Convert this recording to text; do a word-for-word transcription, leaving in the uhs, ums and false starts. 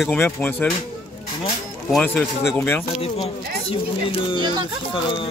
C'est combien pour un seul? Comment? Pour un seul, ce serait combien? Ça dépend. Si vous voulez le, le FIFA.